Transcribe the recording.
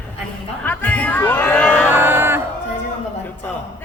아닌가? 좋아요. 좋아해주는 거 맞죠?